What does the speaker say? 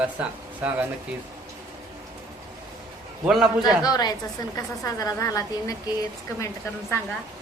सांगा नक्कीच. बोल ना पूजा. गौराईचा सण कसा साजरा झाला ते नक्कीच कमेंट करून सांगा.